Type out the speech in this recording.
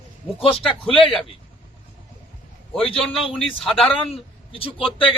মুখোশটা খুলে যাবে। ওই জন্য উনি সাধারণ কিছু করতে।